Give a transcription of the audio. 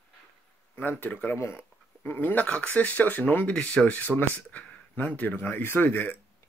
なんていうのかな、もう、みんな覚醒しちゃうし、のんびりしちゃうし、そんな、なんていうのかな、急いで。